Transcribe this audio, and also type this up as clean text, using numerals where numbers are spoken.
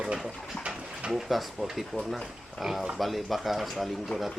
Na to. Bukas 44 na. Bali baka sa linggo natin.